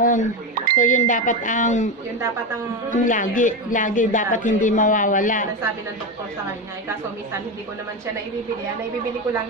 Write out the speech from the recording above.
So yun dapat ang Yun dapat ang lagi dapat hindi mawawala. Sabi ng doktor sa kanya. Eh, kaso minsan hindi ko naman siya naibibili. Ang naibibili ko lang.